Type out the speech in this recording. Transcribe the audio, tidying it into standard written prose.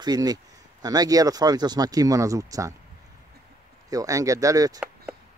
Vinni. Mert megijed ott valamit, azt már kint van az utcán. Jó, engedd el őt.